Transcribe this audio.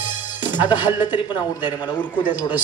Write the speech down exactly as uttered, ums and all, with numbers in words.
आता हल्लं तरी पण आवडत रे मला, उरकू द्या थोडं.